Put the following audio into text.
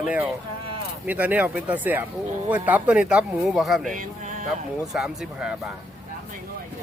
แนว มีแต่แนวเป็นตาแสบโอ้ยตับตัวนี้ตับหมูบ่ครับเนี่ยตับหมู35 บาท